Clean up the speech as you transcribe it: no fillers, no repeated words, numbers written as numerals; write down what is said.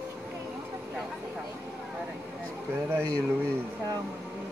Espera aí, Luiz. Calma, Luiz.